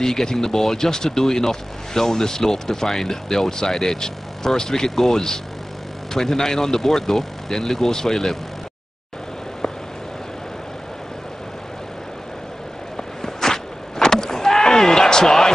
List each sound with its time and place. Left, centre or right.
0.0 s speech: centre
12.9 s power windows: centre